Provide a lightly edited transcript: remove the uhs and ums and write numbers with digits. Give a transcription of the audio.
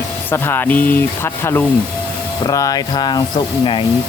สถานีพัทลุง ปลายทางสุไหง